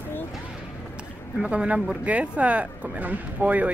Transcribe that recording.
Yo me comí una hamburguesa, comieron pollo.